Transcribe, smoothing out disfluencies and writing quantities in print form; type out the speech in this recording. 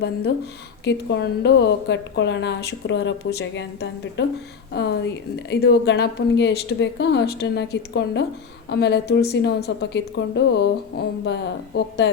ಬಂದು ಕಿತ್ಕೊಂಡು ಕಟ್ಕೊಳ್ಳೋಣ ಶುಕ್ರವಾರ ಪೂಜೆಗೆ ಅಂತ ಅಂದ್ಬಿಟ್ಟು. ಇದು ಗಣಪನಿಗೆ ಎಷ್ಟು ಬೇಕೋ ಅಷ್ಟನ್ನು ಕಿತ್ಕೊಂಡು, ಆಮೇಲೆ ತುಳಸಿನ ಒಂದು ಸ್ವಲ್ಪ ಕಿತ್ಕೊಂಡು ಹೋಗ್ತಾ.